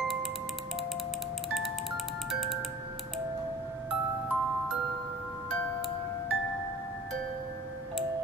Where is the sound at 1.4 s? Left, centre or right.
Centre.